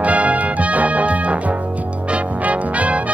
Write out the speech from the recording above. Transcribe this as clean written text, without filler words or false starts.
(no speech)